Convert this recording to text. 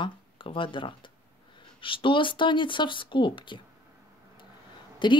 квадрат. Что останется в скобке? 3